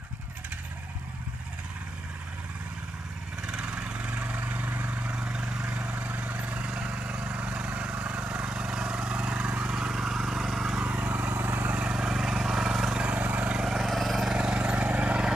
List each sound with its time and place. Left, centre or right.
3.4 s vehicle: centre
5.1 s vehicle: centre
10.9 s vehicle: right
13.0 s vehicle: right
13.7 s vehicle: centre; by 15.3 s right